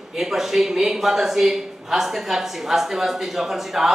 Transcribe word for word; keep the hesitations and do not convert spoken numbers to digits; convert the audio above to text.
এরপর সেই মেঘ বাতাসে ভাসতে থাকছে, ভাসতে ভাসতে যখন সেটা।